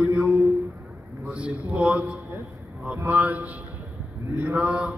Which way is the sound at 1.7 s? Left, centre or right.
Right.